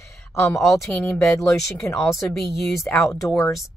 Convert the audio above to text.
All tanning bed lotion can also be used outdoors.